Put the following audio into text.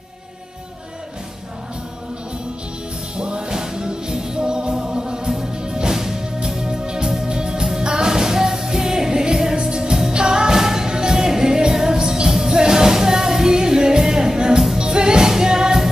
What I'm looking for. I have kissed hot lips, felt the healing finger.